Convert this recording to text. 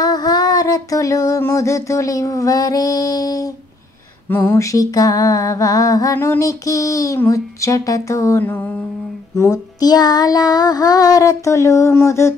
హారతులు ముదుతులివ్వరే మూషికా వాహనునికి ముచ్చటతోను. ముత్యాల హారతులు.